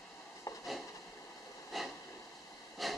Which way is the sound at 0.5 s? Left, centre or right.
Left.